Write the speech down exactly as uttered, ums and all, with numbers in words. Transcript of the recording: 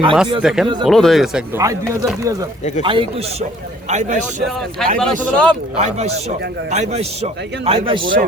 মাছ দেখেন হলুদ হয়ে গেছে একদম। আই দুই হাজার দুই হাজার, আই একুশশো, আই বাইশশো, আই বাইশশো, আই বাইশশো, আই বাইশশো, আই বাইশশো।